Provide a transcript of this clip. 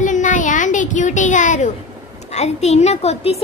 ఉన్నాయా అండి క్యూటీ గారు? అది తిన్న కొద్ది.